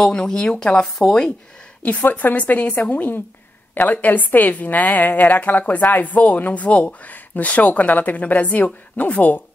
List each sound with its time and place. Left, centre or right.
0.0 s speech: centre
0.8 s speech: centre
2.0 s a woman's voice: left